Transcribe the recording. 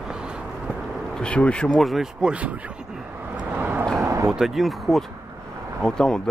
То есть его еще можно использовать. Вот один вход, а вот там вот.